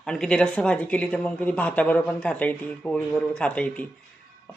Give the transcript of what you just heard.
आणि कधी रस्सा भाजी केली तर मग कधी भाताबरोबर पण खाता येते, पोळीबरोबर खाता येते.